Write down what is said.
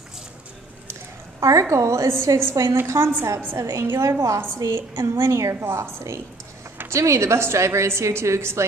Our goal is to explain the concepts of angular velocity and linear velocity. Jimmy, the bus driver, is here to explain.